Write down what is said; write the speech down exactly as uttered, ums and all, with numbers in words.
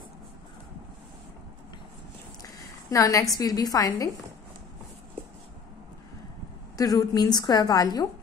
Now next we'll be finding the root mean square value.